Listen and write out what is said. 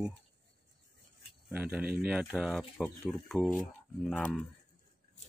Nah, dan ini ada box turbo 6.